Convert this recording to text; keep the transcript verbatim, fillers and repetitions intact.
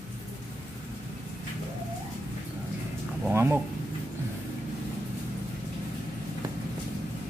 Mau ngamuk.